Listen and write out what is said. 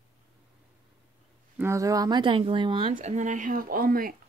Those are all my dangly ones. And then I have all my